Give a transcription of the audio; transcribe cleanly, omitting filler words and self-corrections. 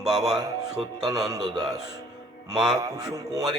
বাবা সত্যানন্দ দাস, মা কুসুম কুমারী।